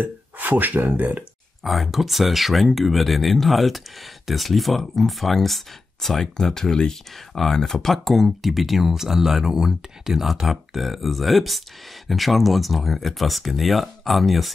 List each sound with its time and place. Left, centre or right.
0.0 s speech: right
1.6 s speech: centre